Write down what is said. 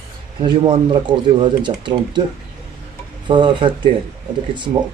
حنا اليوم غنراكورديو هذا نتاع 32 في هاد التالي، هذا كيتسمى.